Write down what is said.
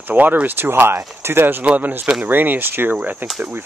The water is too high. 2011 has been the rainiest year I think that we've